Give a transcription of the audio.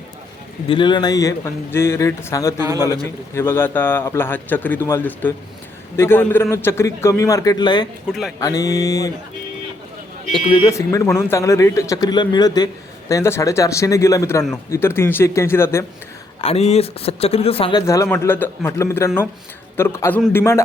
दिलेलं नाही आहे, पण जे रेट सांगत तुम्हाला मी. हे बघा, आता आपला हा चक्री तुम्हाला दिसतोय. तर इकडे मित्रांनो, चक्री कमी मार्केटला आहे. कुठला आहे? आणि एक वेगळं सेगमेंट म्हणून चांगलं रेट चक्रीला मिळते. त्यांचा 450ने गेला मित्रांनो, इतर 381 जाते. आणि चक्रीचं सांगायचं झालं म्हटलं मित्रांनो, तर अजून डिमांड.